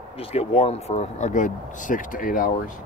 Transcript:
Just get warm for a good 6 to 8 hours.